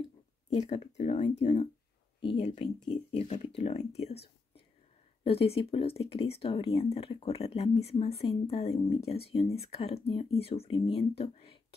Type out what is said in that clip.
Y el capítulo 21 y el capítulo 22. Los discípulos de Cristo habrían de recorrer la misma senda de humillación, escarnio y sufrimiento.